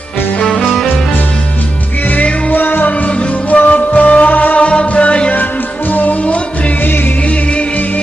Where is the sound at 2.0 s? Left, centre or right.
Left.